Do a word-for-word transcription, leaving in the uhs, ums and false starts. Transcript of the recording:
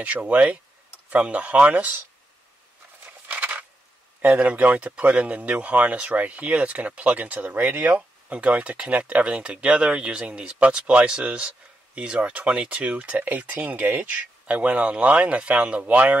Inch away from the harness. And then I'm going to put in the new harness right here that's going to plug into the radio. I'm going to connect everything together using these butt splices. These are twenty-two to eighteen gauge. I went online, I found the wiring.